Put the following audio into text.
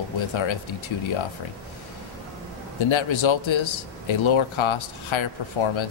With our FD2D offering. The net result is a lower cost, higher performance.